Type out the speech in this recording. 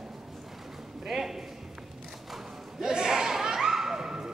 3. Yes!